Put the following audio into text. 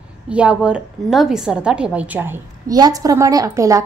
यावर न विसरता ठेवायची आहे. याचप्रमाणे आपल्याला.